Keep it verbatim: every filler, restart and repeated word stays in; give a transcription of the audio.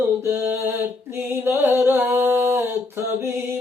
Dertlilere tabip.